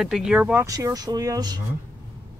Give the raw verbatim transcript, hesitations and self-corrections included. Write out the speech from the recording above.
The gearbox here, Julius. Mm-hmm.